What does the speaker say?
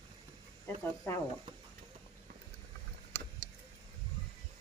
แต่เช้าๆ